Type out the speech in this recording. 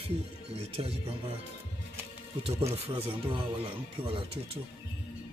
Imehitaji kwamba kutokuwa na furaha za ndoa wala mke wala watoto.